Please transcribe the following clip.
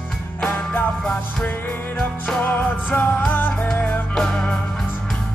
And I'll fly straight up towards the heavens.